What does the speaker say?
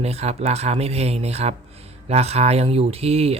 นะครับ ราคาไม่แพงนะครับ ราคายังอยู่ที่